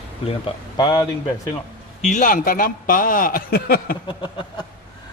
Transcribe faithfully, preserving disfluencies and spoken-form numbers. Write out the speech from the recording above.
Boleh nampak. Paling best. Tengok. Hilang, tak nampak.